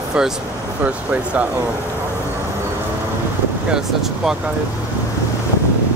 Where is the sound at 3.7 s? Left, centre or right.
Centre.